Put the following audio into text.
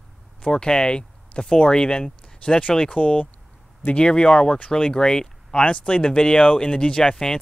4K, the 4 even. So that's really cool. The GearVR works really great. Honestly, the video in the DJI